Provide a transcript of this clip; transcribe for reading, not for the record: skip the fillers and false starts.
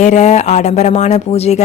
வேற ஆடம்பரமான பூஜைகள்.